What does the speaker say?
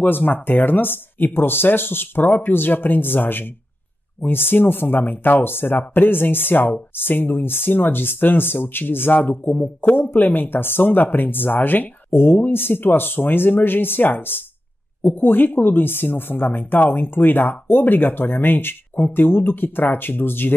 Maternas e processos próprios de aprendizagem. O ensino fundamental será presencial, sendo o ensino à distância utilizado como complementação da aprendizagem ou em situações emergenciais. O currículo do ensino fundamental incluirá obrigatoriamente conteúdo que trate dos direitos